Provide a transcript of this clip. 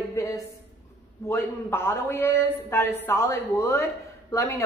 This wooden bottle is, that is solid wood. Let me know.